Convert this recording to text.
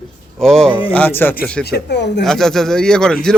ও আচ্ছা আচ্ছা, সে তো আচ্ছা আচ্ছা আচ্ছা, ইয়ে করেন।